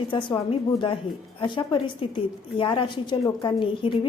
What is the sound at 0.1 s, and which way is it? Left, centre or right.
A woman's voice, centre.